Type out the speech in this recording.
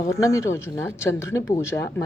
పౌర్ణమి రోజున చంద్రుని పూజ.